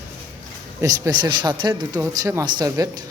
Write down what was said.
স্পেসের সাথে দুটো হচ্ছে মাস্টার বেড।